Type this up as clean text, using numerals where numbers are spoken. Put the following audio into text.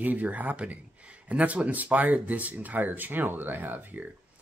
Behavior happening. And that's what inspired this entire channel that I have here.